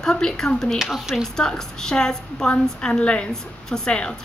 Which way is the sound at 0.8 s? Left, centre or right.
Centre.